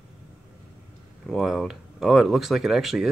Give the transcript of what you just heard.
Wild. Oh, it looks like it actually